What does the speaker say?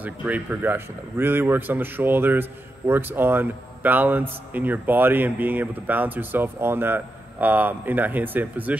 It's a great progression that really works on the shoulders, works on balance in your body and being able to balance yourself on that in that handstand position.